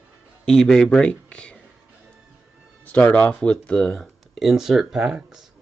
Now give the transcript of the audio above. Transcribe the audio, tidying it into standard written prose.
eBay break. Start off with the insert packs.